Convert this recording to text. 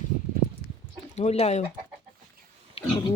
Гуляю. Щоб